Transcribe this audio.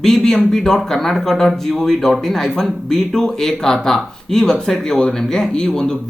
bbmp.karnataka.gov.in-B2 e-khata ಈ ವೆಬ್ಸೈಟ್ಗೆ ಹೋದ್ರೆ ನಿಮಗೆ ಈ ಒಂದು.